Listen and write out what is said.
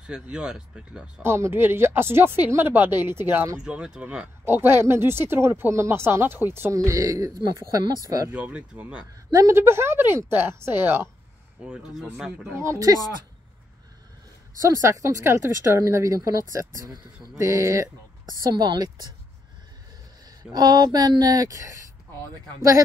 Säg att jag är respektlös, va? Ja, men du är det. Alltså jag filmade bara dig lite grann. Och jag vill inte vara med. Men du sitter och håller på med massa annat skit som man får skämmas för. Jag vill inte vara med. Nej, men du behöver inte, säger jag. Och jag vill inte vara med på det. Ja, tyst. Som sagt, de ska alltid förstöra mina videon på något sätt. Jag vill inte vara med. Det är som vanligt. Ja, men Ja, det kan vad.